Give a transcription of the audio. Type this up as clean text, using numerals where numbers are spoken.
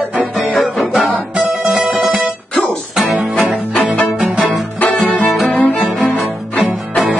Mit dir vandaag. Koos!